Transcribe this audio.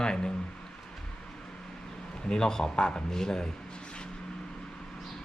น่อยนึง อันนี้เราขอปาดแบบนี้เลย